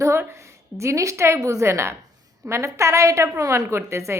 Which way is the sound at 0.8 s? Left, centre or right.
Right.